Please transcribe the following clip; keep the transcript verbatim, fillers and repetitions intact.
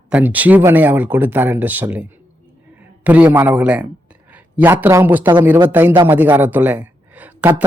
தன் ஜீவனை அவர் கொடுத்தார் என்று சொல்லி. பிரியமானவர்களே, யாத்திராகமம் புஸ்தகம் இருபத்தைந்தாம் அதிகாரத்தில் கர்த்தர்.